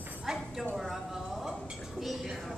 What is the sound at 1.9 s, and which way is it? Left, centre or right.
Speech, centre.